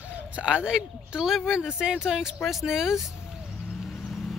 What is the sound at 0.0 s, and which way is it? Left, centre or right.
Speech, centre.